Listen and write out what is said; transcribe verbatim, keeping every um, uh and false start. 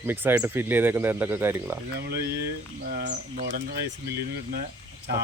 മിക്സായിട്ട് fill ചെയ്തേക്കുന്ന എന്തൊക്കെ കാര്യങ്ങളാണ്? ഇത് നമ്മൾ ഈ മോഡേൺ റൈസ് മില്ലിൽ നിന്ന് കിട്ടുന്ന.